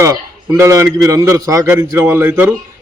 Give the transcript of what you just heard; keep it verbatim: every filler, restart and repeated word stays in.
ఉండడానికి మీరు అందరూ సహకరించిన వాళ్ళు అవుతారు.